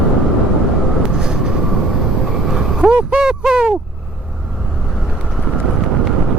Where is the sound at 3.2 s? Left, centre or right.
Centre.